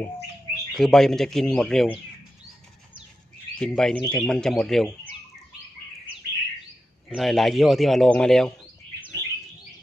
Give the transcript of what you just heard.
คือใบมันจะกินหมดเร็ว กินใบนี้มันจะหมดเร็ว หลายๆยี่ห้อที่ว่าลองมาแล้ว